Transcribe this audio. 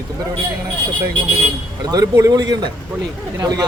പരിപാടിയൊക്കെ ഇങ്ങനെ സെറ്റ് ആയിക്കൊണ്ടിരിക്കുന്നു. അടുത്തൊരു പൊളി പൊളിക്കണ്ടേ? പൊളി. പൊളിക്കാം.